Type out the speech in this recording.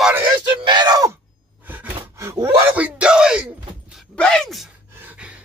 On the instrumental. What are we doing? Banks.